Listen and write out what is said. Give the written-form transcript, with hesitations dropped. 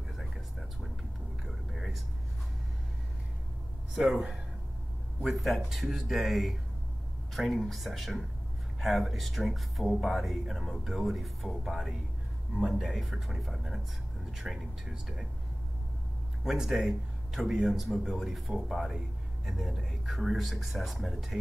Because I guess that's when people would go to Barry's. So with that Tuesday training session, have a strength full body and a mobility full body Monday for 25 minutes, then the training Tuesday. Wednesday, Tobien's mobility full body, and then a career success meditation.